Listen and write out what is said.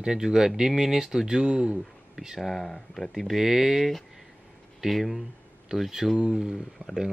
Juga diminish 7 bisa, berarti B dim 7. Ada yang